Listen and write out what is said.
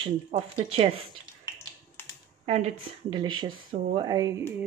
Of the chest, and it's delicious. So I